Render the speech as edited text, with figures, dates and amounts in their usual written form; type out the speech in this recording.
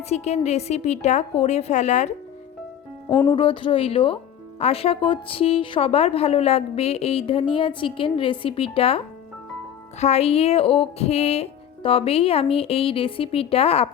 Chicken রেসিপিটা করে ফেলার অনুরোধ রইল। আশা করছি সবার ভালো লাগবে এই ধনিয়া চিকেন রেসিপিটা। খাইয়ে ও খেয়ে তবেই আমি এই রেসিপিটা।